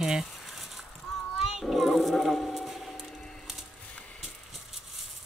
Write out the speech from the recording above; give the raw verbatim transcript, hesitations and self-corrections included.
Here.